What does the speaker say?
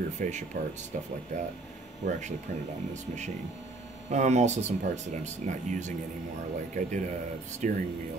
Fascia parts, stuff like that, were actually printed on this machine. Also some parts that I'm not using anymore, like I did a steering wheel.